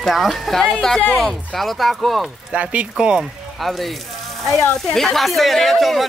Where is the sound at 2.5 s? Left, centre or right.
Right.